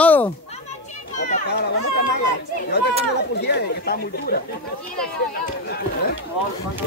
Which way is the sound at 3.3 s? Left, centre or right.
Left.